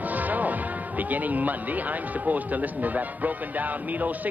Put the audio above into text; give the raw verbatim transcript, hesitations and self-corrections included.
So, beginning Monday, I'm supposed to listen to that broken-down Milo.